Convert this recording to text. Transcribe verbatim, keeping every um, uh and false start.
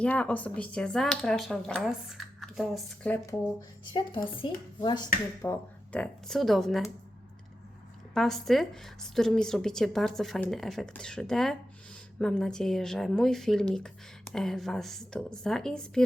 Ja osobiście zapraszam Was do sklepu Świat Pasji właśnie po te cudowne pasty, z którymi zrobicie bardzo fajny efekt trzy D. Mam nadzieję, że mój filmik Was tu zainspirował.